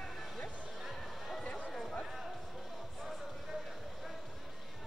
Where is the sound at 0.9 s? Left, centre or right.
Centre.